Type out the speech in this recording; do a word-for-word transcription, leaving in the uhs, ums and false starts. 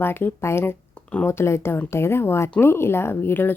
వాటి పైన మూతలు అయితే ఉంటాయి కదా, వాటిని ఇలా వీడియోలో.